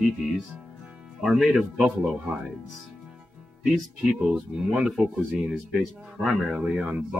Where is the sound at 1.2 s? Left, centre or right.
Centre.